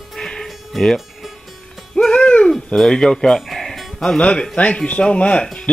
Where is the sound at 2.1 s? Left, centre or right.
Left.